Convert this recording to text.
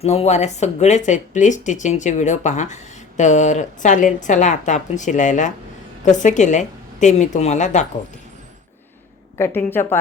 नऊवाऱ्या सगळेच आहेत. Please स्टिचिंगचे video पहा. तर चालेल, चला आता आपण शिलायला कसं केलं आहे ते मी तुम्हाला दाखवते. कटिंगच्या.